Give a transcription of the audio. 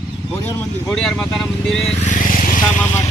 ખોડિયાર મંદિર. ખોડિયાર માતાના મંદિરે દશામા માટે.